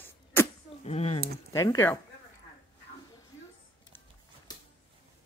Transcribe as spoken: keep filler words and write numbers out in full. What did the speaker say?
Mm, thank you.